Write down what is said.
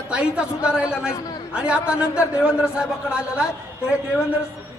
ताईचा सुद्धा राहिला नाही आणि आता नंतर देवेंद्र साहेबाकडे आलेला आहे. तर हे देवेंद्र.